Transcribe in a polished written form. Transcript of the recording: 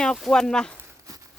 มวกวนว่ะ